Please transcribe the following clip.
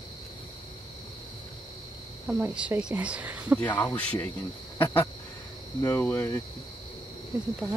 I'm like shaking. Yeah, I was shaking. No way. Is it